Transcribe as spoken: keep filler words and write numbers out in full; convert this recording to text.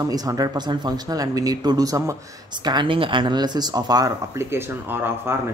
Is one hundred percent functional, and we need to do some scanning and analysis of our application or of our